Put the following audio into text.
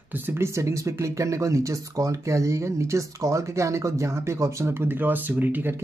तो simply settings पे click करने के बाद नीचे स्क्रॉल के आ जाइएगा। नीचे स्क्रॉल करके आने के बाद यहाँ पे एक ऑप्शन आपको दिख रहा होगा सिक्योरिटी करके।